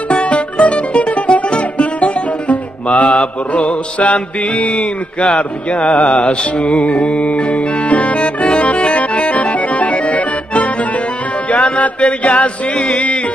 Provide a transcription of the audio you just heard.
Μαύρο σαν την καρδιά σου. Για να ταιριάζει.